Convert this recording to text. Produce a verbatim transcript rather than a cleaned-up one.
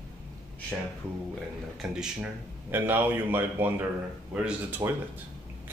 Shampoo and conditioner. And now you might wonder, where is the toilet?